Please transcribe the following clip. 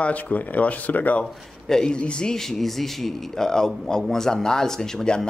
Eu acho isso legal. Existe algumas análises que a gente chama de